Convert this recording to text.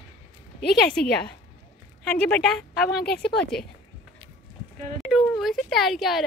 ये कैसे गया? हाँ जी बेटा, आप वहाँ कैसे पहुँचे? वैसे तैर के आ रहा।